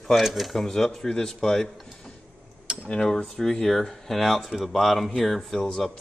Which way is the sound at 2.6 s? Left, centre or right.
Right.